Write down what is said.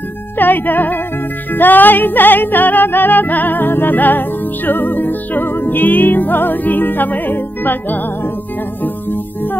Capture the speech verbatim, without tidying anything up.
Тайда, тай най на на на на на на, шу шу гилори хамес багата.